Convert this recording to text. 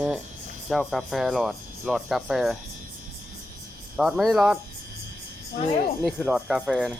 เจ้ากาแฟหลอดหลอดกาแฟ หลอดไหมหลอด นี่คือหลอดกาแฟนะ